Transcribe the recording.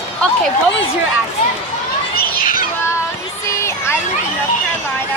Okay, what was your accent? Well, you see, I live in North Carolina.